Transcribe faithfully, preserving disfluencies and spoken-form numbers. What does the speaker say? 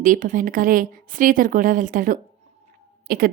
దీప వెనకాలే శ్రీధర్ కూడా వెళ్తాడు. ఇక.